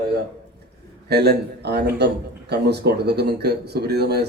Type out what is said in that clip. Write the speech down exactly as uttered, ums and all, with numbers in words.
Helen, ആനന്ദം, Kannur squad, ഇതൊക്കെ നിങ്ങൾക്ക് സുപരിചിതമായ.